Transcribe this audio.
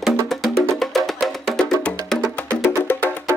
(no speech)